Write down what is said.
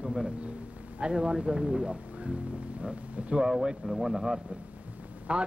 2 minutes. I don't want to go to New York. Huh? It's a 2-hour wait for the one to Hartford.